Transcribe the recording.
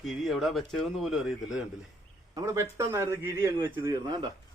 കിഴി എവിടാ വെച്ചതെന്ന് പോലും അറിയത്തില്ല. കണ്ടില്ലേ, നമ്മൾ പെട്ടെന്നായിരുന്നു കിഴി അങ്ങ് വെച്ച് തീർന്ന കണ്ടോ.